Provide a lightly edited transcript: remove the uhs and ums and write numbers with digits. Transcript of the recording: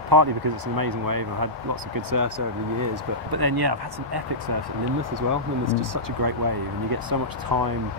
Partly because it's an amazing wave. I've had lots of good surfs over the years, but then yeah, I've had some epic surfs at Lynmouth as well. Lynmouth's just such a great wave, and you get so much time.